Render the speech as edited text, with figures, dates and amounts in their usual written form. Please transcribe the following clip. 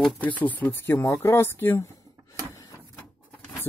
Вот присутствует схема окраски.